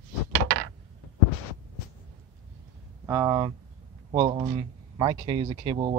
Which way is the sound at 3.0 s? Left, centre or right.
Centre.